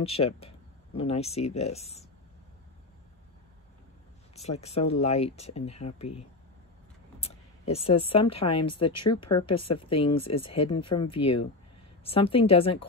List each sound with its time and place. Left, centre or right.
0.0 s speech: centre
4.4 s speech: centre
7.2 s a woman's voice: centre
9.2 s speech: left
9.6 s a woman's voice: centre